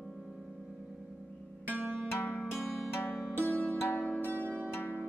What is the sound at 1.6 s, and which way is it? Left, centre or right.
Music, right.